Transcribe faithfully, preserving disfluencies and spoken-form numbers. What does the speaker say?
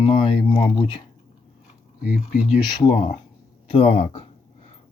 Вона і, мабуть, і підійшла. Так.